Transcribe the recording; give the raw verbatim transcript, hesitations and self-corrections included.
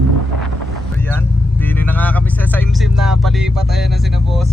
Ayan, dini na nga kami sa, sa Imsim na palipat. Ayan na sina boss.